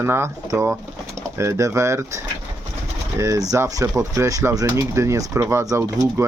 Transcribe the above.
To De Weert zawsze podkreślał, że nigdy nie sprowadzał dwóch